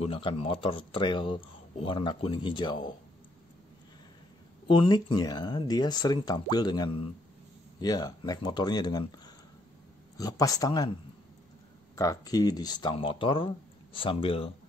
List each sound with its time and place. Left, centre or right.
0.0 s a man's voice: left
4.6 s speech: centre
11.9 s a man's voice: centre